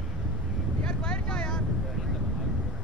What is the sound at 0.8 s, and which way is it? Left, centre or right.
Vehicle, centre.